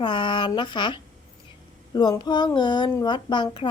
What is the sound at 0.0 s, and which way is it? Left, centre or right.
Speech, centre.